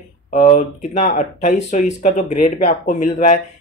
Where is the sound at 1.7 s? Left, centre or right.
Left.